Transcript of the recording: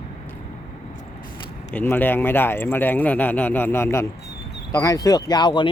เห็นแมลงไม่ได้เห็นแมลงนั่นนั่นนั่นนั่นนั่น ต้องให้เสือกยาวกว่านี้